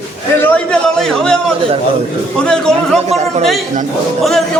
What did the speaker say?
এ লড়াইতে লড়াই হবে আমাদের। ওদের কোনো সংগঠন নেই, ওদেরকে।